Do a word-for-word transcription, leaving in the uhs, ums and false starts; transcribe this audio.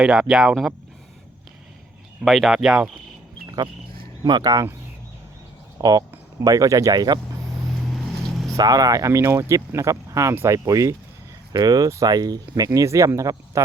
ดาบยาวนะครับ ใบดาบยาว ครับ เมื่อกลาง ออกใบก็จะใหญ่ครับ สาหร่ายอะมิโนจิปนะครับ ห้ามใส่ปุ๋ย หรือใส่แมกนีเซียมนะครับถ้า